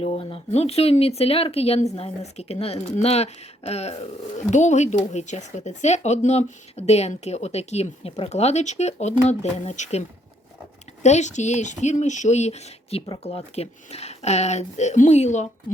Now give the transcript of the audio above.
Ну, цієї міцелярки я не знаю наскільки. На довгий-довгий час хватить. Це одноденки, отакі прокладочки, одноденочки. Теж тієї ж фірми, що і ті прокладки. Мило.